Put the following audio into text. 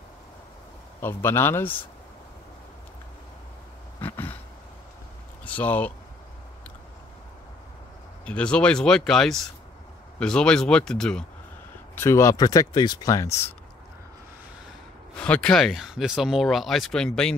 of bananas. So there's always work, guys. There's always work to do to protect these plants. Okay, there's some more ice cream bean.